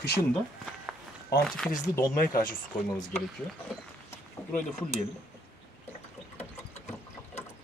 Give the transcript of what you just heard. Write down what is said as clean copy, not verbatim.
Kışın da antifrizli donmaya karşı su koymamız gerekiyor. Burayı da fullleyelim.